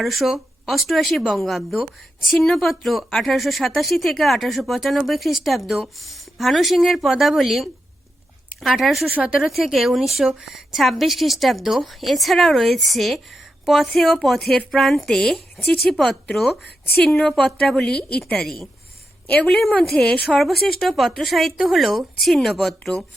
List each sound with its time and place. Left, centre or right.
0.0 s speech: centre
9.1 s speech: centre
9.7 s a woman's voice: centre